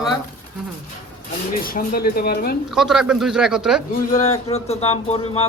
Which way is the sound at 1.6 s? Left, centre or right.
Left.